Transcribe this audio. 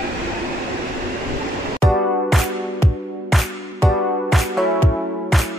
(no speech)